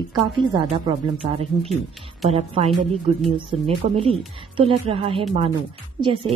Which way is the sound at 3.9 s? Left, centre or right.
Centre.